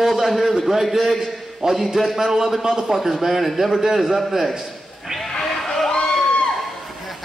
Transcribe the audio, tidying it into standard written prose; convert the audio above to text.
Out here, the Grave Digs, all you death metal loving motherfuckers, man, and Never Dead is up next.